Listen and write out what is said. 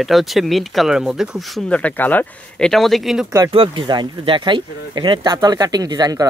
এটা হচ্ছে মিন্ট কালারের মধ্যে খুব সুন্দর একটা কালার। এটার মধ্যে কিন্তু কাটওয়ার্ক ডিজাইন একটু দেখাই, এখানে তাতাল কাটিং ডিজাইন করা।